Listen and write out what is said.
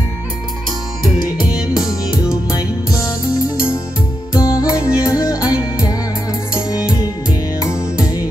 Đời em nhiều may mắn, có nhớ anh ca sĩ nghèo này.